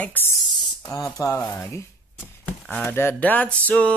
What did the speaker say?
Next, apa lagi? Ada Datsun.